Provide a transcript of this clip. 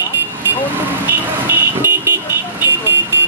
(no speech)